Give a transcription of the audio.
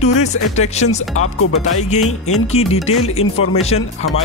Tourist attractions आपको बताई गई, इनकी डिटेल इंफॉर्मेशन हमारे।